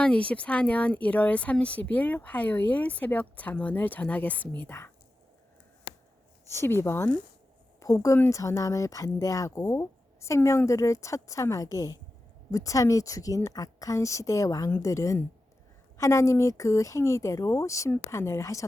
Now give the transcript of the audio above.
2024년 1월 30일 화요일 새벽 잠언을 전하겠습니다. 12번 복음 전함을 반대하고 생명들을 처참하게 무참히 죽인 악한 시대의 왕들은 하나님이 그 행위대로 심판을 하셨다.